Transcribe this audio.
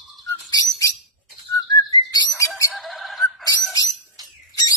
(no speech)